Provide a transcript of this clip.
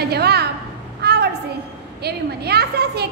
જવાબ આવડશે એવી મને આશા છે.